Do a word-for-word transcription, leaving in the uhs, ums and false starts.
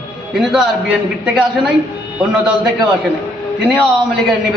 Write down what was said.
তিনি তো আর বিএনপির থেকে আসে নাই, অন্য দল থেকেও আসে নাই, তিনি আওয়ামী লীগের।